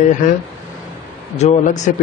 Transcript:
हैं जो अलग से।